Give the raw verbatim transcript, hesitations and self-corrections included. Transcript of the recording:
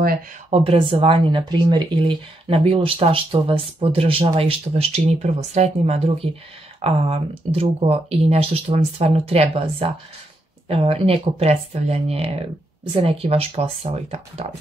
Obrazovanje, na primer, ili na bilo šta što vas podržava i što vas čini prvo sretnima, a drugi, a, drugo i nešto što vam stvarno treba za a, neko predstavljanje, za neki vaš posao i tako dalje.